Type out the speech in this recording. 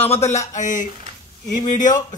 മാത്രല്ല, ഈ വീഡിയോ.